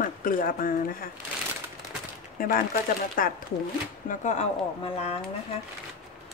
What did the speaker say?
มักเกลือมานะคะ แม่บ้านก็จะมาตัดถุงแล้วก็เอาออกมาล้างนะคะ